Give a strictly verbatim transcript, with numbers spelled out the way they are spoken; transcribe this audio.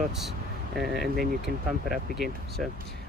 Uh, and then you can pump it up again. So.